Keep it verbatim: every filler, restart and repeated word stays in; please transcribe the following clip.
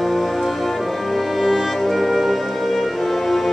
(no speech)